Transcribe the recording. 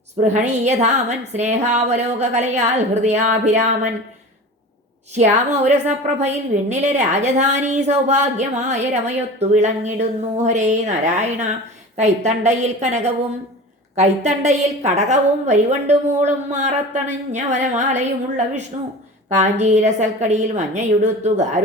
സ്പൃഹണീയധാമൻ സ്നേഹാവലോകകലയാൽ ഹൃദയാഭിരാമൻ. ശ്യാമൗരസപ്രഭയിൽ വിണ്ണിലെ Rajdhani സൗഭാഗ്യമായ രമയൊത്തു വിളങ്ങിടുന്നു Hare Narayana. കൈത്തണ്ടയിൽ കടകവും വരിവണ്ടുമൂളും മാറത്തണിഞ്ഞ വനമാലയുമുള്ള Vishnu. കാഞ്ചീല സൽക്കടിയിൽ മഞ്ഞയുടുത്തു.